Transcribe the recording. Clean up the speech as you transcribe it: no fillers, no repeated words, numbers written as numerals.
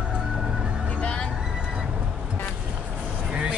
You done? Yeah.